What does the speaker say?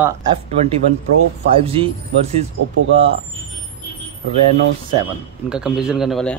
F21 Pro 5G versus Oppo का Reno 7, इनका comparison करने वाले हैं।